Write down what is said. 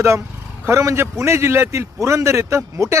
कदम. खरं म्हणजे पुणे जिल्ह्यातील पुरंदर येथं मोठ्या.